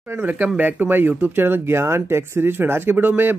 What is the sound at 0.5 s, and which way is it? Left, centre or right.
Speech, right.